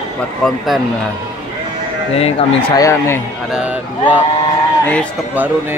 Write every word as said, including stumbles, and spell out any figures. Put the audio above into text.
Buat konten. Nah, ini kambing saya nih ada dua. Nih stok baru nih.